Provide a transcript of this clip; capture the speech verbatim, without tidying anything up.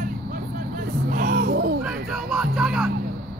Three, two, one, jugger!